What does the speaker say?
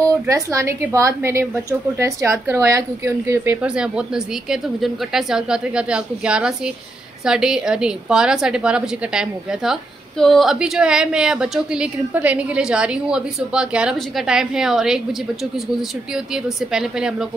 Dress लाने के बाद मैंने बच्चों को टेस्ट याद करवाया, क्योंकि उनके जो पेपर्स हैं बहुत नज़दीक हैं, तो मुझे उनका टेस्ट याद कराते कराते आपको 11 से 12:30 12:30 बजे का टाइम हो गया था। तो अभी जो है मैं बच्चों के लिए क्रिम्पर लेने के लिए जा रही हूँ। अभी सुबह 11 बजे का टाइम है और 1 बजे बच्चों की स्कूल से छुट्टी होती है, तो उससे पहले पहले हम लोग को।